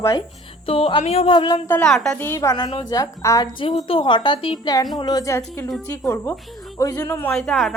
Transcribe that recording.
তো আমিও ভাবলাম তাহলে আটা দিয়েই বানানো যাক। আর যেহেতু হঠাৎই প্ল্যান হলো যে আজকে লুচি করব, ওই জন্য ময়দা আনা।